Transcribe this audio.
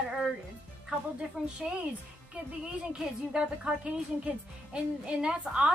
are a couple different shades. Get the Asian kids, you got the Caucasian kids, and that's awesome.